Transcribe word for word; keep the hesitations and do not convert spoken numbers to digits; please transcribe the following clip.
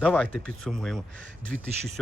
Давайте підсумуємо. дві тисячі сьомий.